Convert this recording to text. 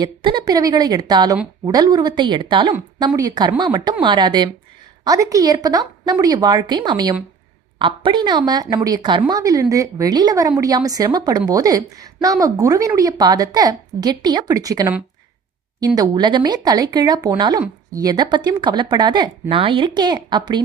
எத்தனை பிறவிகளை எடுத்தாலும் உடல் உருவத்தை எடுத்தாலும் நம்முடைய கர்மா மட்டும் மாறாது. அதுக்கு ஏற்பதான் நம்முடைய வாழ்க்கையும் அமையும். அப்படி நாம நம்முடைய கர்மாவிலிருந்து வெளியில வர முடியாம சிரமப்படும் போது நாம குருவினுடைய பாதத்தை கெட்டியா பிடிச்சுக்கணும். இந்த உலகமே தலைகீழா போனாலும் எதை பத்தியும் கவலைப்படாத, நான் இருக்கேன் அப்படின்னு.